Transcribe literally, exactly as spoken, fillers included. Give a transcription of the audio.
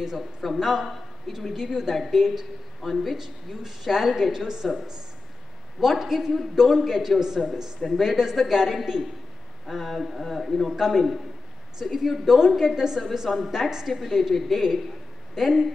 From now, it will give you that date on which you shall get your service. What if you don't get your service? Then where does the guarantee uh, uh, you know, come in? So if you don't get the service on that stipulated date, then